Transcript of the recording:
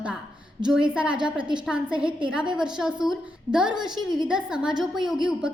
होता. जोहेसा राजा प्रतिष्ठानचे हे 13वे वर्ष असून दरवर्षी विविध समाजोपयोगी.